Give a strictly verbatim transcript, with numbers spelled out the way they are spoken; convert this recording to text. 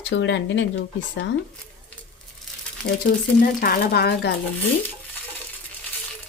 చూడండి, నేను చూపిస్తా. చూసిందా, చాలా బాగా కాలింది.